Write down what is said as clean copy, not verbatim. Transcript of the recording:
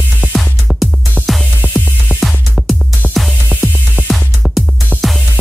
(no speech)